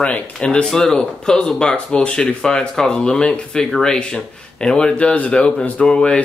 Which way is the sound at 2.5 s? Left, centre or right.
Left.